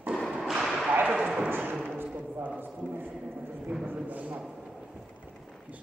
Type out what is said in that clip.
Pamiętam, że było 102 do 100 na przykład, chociaż wiemy, że matma.